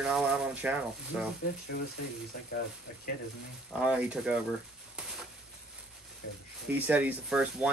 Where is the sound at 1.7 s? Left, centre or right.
Left.